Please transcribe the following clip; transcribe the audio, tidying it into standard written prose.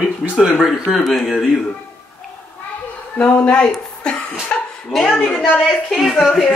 We still didn't break the crib in yet either. No nights. They don't even know there's kids over here.